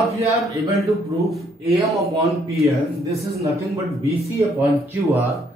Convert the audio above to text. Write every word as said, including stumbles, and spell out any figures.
We are able to prove A M upon P N, this is nothing but B C upon Q R.